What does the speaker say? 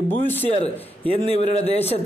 യെബൂസ്യർ എന്നിവരുടെ ദേശത്ത്.